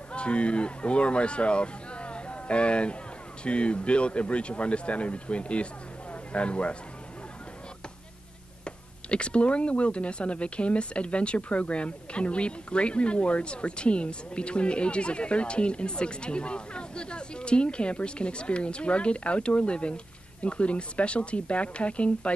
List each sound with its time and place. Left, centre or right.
0.1 s speech: left
8.6 s speech: left